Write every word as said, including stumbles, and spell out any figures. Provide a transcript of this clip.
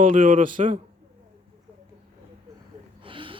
Oluyor orası?